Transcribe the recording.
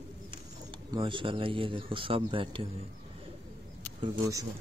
माशाल्लाह ये देखो सब बैठे हुए हैं खरगोश।